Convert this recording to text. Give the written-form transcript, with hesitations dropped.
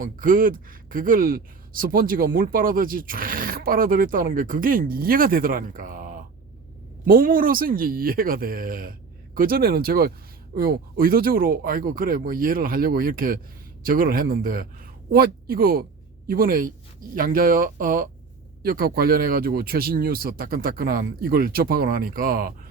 그걸 스폰지가 물 빨아들이 쫙 빨아들였다는 게 그게 이해가 되더라니까. 몸으로서 이제 이해가 돼. 그전에는 제가 의도적으로 아이고 그래 뭐 이해를 하려고 이렇게 저거를 했는데, 와, 이거 이번에 양자 역학 관련해 가지고 최신 뉴스 따끈따끈한 이걸 접하고 나니까.